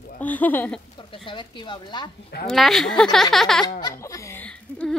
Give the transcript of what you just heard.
Porque sabes que iba a hablar.